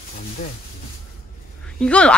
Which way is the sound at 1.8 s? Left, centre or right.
Centre.